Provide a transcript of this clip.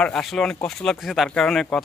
আসলে অনেক কষ্ট লাগতেছে, তার কারণে কথা।